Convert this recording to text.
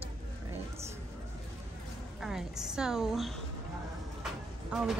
Right. All right, so, oh, we